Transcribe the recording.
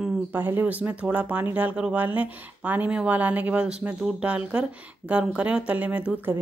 पहले उसमें थोड़ा पानी डालकर उबाल लें। पानी में उबाल आने के बाद उसमें दूध डालकर गर्म करें और तले में दूध कभी।